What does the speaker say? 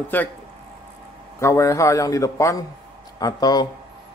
Cek KWH yang di depan atau